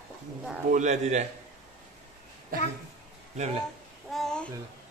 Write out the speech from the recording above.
ဘိလဲၤဒ်လဲၣ်, လဲၤလဲၤ,